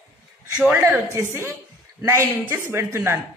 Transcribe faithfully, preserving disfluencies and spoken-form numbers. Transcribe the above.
Shoulder వచ్చేసి nine inches పెడుతున్నాను.